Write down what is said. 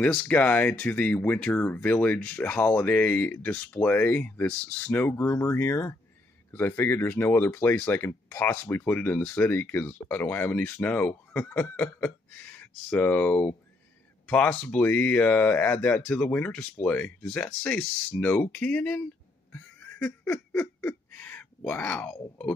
This guy to the Winter Village holiday display, this Snowgroomer here, because I figured there's no other place I can possibly put it in the city because I don't have any snow. So possibly add that to the winter display. Does that say snow cannon? Wow.